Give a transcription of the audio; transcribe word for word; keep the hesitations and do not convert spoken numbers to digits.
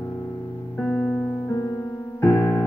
(no speech)